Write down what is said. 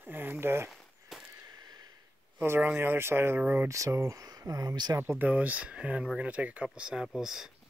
And those are on the other side of the road, so we sampled those, and we're going to take a couple samples.